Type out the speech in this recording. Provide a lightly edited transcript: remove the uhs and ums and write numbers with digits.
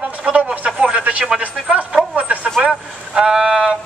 Вам сподобався погляд очима лісника, спробувати себе.